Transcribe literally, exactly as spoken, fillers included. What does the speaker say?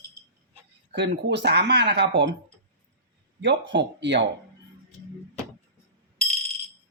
ขึ้นคู่สามมานะครับผม ยกหกเอี่ยว